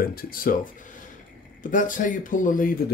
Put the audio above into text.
Itself. But that's how you pull the lever